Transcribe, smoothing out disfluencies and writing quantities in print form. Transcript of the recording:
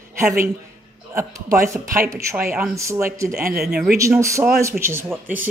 Having both a Papertrey unselected and an original size, which is what this